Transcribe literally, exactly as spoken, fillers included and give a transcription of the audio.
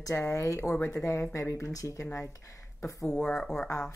Day, or whether they have maybe been taken like before or after.